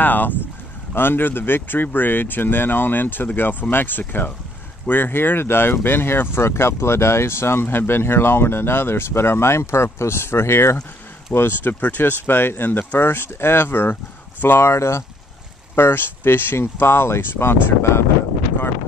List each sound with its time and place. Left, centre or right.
0.0 s speech: left
6.3 s speech: left
11.3 s speech: left
11.8 s speech: left
15.7 s speech: left